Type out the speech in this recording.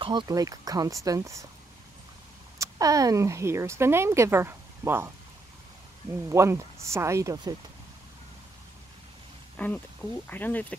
Called Lake Constance. And here's the name giver. Well, one side of it. And oh, I don't know if the